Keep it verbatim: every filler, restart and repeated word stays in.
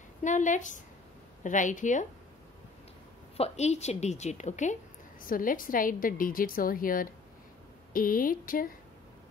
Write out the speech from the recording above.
Now let's write here for each digit. Okay, so let's write the digits over here. eight.